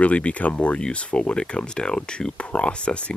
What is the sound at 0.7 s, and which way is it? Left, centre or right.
Speech, left.